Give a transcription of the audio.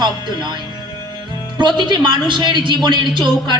শব্দ নয়, প্রতিটি মানুষের জীবনের চৌকাঠ।